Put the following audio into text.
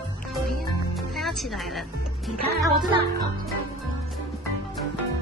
哎呀，它要起来了。你看啊，我知道。